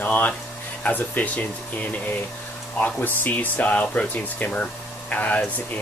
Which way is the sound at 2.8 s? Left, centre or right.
Left.